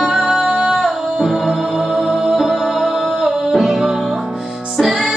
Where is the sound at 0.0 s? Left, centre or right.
Centre.